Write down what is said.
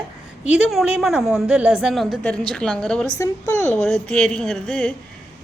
இது மூலிமா நம்ம வந்து லெசன் வந்து தெரிஞ்சுக்கலாங்கிற ஒரு சிம்பிள் ஒரு தியரிங்கிறது.